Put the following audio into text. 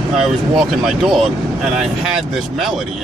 I was walking my dog, and I had this melody.